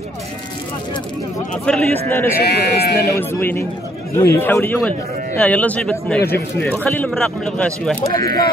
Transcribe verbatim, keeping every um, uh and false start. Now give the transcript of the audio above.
فر لي سنانه، شوف سنانه والزوينين. زوين. حوليه ولا؟ آه يلا جيب اثنين. جيب اثنين. وخلي لهم الرقم اللي بغا شي واحد.